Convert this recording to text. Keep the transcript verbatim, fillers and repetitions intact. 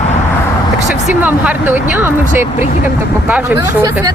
Так що всім вам гарного дня, а ми вже як приїдемо, то покажемо, що це.